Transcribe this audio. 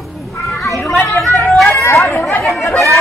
Di rumah diam terus. Oh, di rumah diam terus.